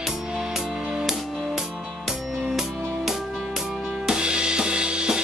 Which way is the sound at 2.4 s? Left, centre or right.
Centre.